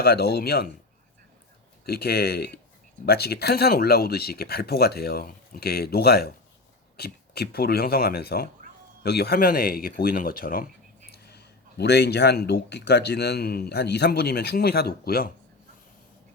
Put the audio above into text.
넣으면 이렇게 마치 이게 탄산 올라오듯이 이렇게 발포가 돼요. 이렇게 녹아요. 기포를 형성하면서 여기 화면에 이게 보이는 것처럼 물에 이제 한 녹기까지는 한 2, 3분이면 충분히 다 녹고요.